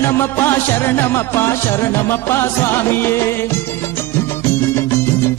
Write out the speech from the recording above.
ಶರಣಮಪ್ಪ ಶರಣಮಪ್ಪ ಶರಣಮಪ್ಪ ಸ್ವಾಮಿಯೇ.